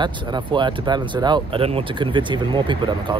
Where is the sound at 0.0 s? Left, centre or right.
Centre.